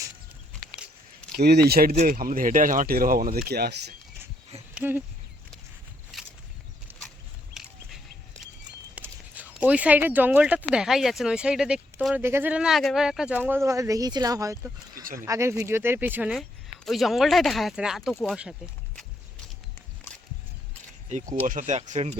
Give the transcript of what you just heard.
কেউ যদি এই সাইড দিয়ে আমরা হেঁটে আসে, আমরা টের পাবো না যে কে আসছে। ওই সাইডের জঙ্গলটা তো দেখাই যাচ্ছে না। ওই সাইডে তোমরা দেখেছিলে না আগেরবার একটা জঙ্গল তোমাদের দেখিয়েছিলাম হয়তো পিছনে, আগের ভিডিওতে, পেছনে ওই জঙ্গলটাই দেখা যাচ্ছে না এত কুয়াশাতে। এই কুয়াশাতে অ্যাক্সিডেন্ট।